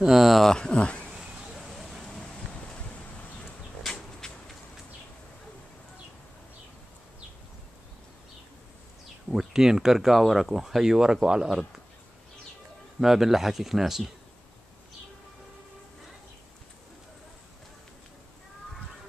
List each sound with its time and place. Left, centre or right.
0.0 s speech: centre
0.5 s speech: centre
1.1 s a sound: centre
4.2 s vehicle: centre
9.3 s speech: centre
13.0 s speech: centre